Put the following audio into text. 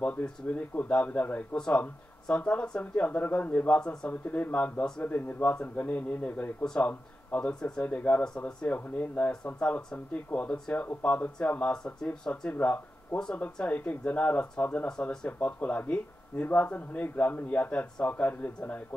बद्री सुवेदीको दावेदार रहेको छ। सञ्चालक समिति अन्तर्गत निर्वाचन समितिले माघ 10 गते निर्वाचन गर्ने निर्णय गरेको छ। अध्यक्ष सहित 11 सदस्य हुने नयाँ सञ्चालक समितिको अध्यक्ष, उपाध्यक्ष, महासचिव, सचिव र कोषाध्यक्ष एक एक जना र 6 जना सदस्य पदको लागि निर्वाचन हुने ग्रामीण यातायात सहकारीले जनाएको।